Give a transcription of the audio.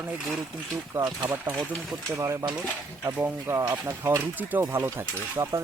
গরু কিন্তু খাবারটা হজম করতে পারে ভালো এবং আপনার খাওয়ার রুচিটাও ভালো থাকে। তো আপনারা